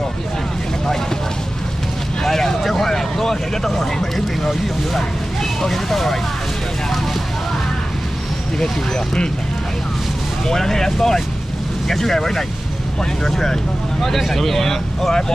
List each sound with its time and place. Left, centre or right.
2.2 s vehicle: centre
4.5 s speech: centre
8.5 s speech: left
10.4 s speech: centre